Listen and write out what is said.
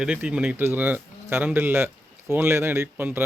Editing பண்ணிக்கிட்டு இருக்கிறேன். Current இல்லை, ஃபோன்லேயே தான் எடிட் பண்ணுறேன்.